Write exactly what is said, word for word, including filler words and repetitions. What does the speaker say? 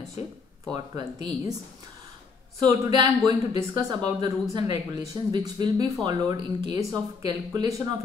For twelve E's. So today I am going to discuss about the rules and regulations which will be followed in case of calculation of